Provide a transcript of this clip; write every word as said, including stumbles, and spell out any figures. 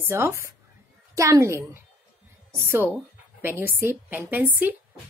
Of Camlin. So when you say pen pencil,